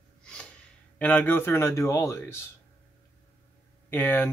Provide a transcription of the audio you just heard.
And I'd go through and I'd do all these. And